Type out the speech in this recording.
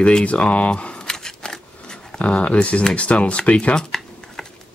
These are, this is an external speaker.